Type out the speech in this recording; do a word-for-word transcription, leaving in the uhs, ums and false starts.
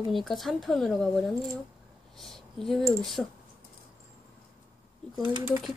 보니까 삼 편으로 가버렸네요. 이게 왜 여기 있어? 이걸 이렇게.